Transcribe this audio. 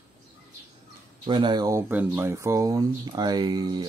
When I opened my phone, I